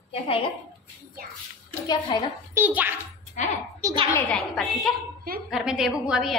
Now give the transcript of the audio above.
क्या खाएगा? पिज्जा। तो क्या खाएगा? पिज्जा। है? पिज्जा। घर ले जाएंगे पर, ठीक है? घर में देवू बुआ भी है।